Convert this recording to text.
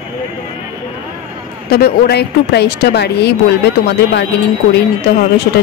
তবে ওরা একটু প্রাইসটা বাড়িয়েই বলবে, তোমাদের বার্গেনিং করেই নিতে হবে, সেটা।